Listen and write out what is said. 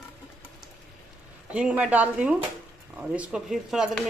हींग मैं डाल दी हूँ और इसको फिर थोड़ा देर में।